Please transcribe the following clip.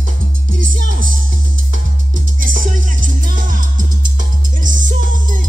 Iniciamos. Que se oiga chulada. El son de